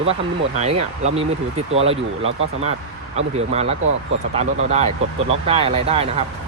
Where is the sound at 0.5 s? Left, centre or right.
Right.